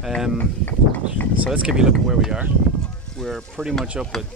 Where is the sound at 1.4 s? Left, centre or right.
Right.